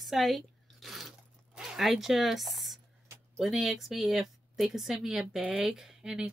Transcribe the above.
Site. I just, when they asked me if they could send me a bag and they